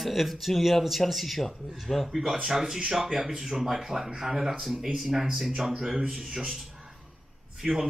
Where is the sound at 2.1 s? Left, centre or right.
Centre.